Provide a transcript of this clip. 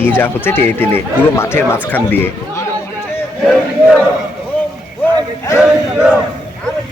নিয়ে যাওয়া হচ্ছে টেনে টেনে পুরো মাঠের মাঝখান দিয়ে।